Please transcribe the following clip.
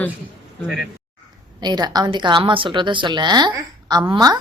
இரு அவந்திகா, அம்மா சொல்றத சொல்ல. அம்மா.